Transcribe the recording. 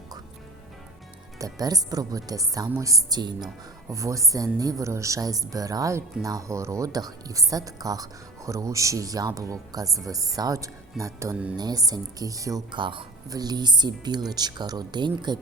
Тепер спробуйте самостійно. Восени врожай збирають на городах і в садках. Груші, яблука звисають на тонесеньких гілках. В лісі білочка руденька.